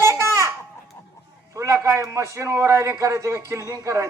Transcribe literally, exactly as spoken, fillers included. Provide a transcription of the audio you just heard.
का? तुला काय मशीन ओरायलिंग करायचे का किल्लिंग करायचं?